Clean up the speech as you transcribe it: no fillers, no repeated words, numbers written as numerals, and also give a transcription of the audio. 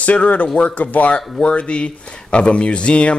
Consider it a work of art worthy of a museum.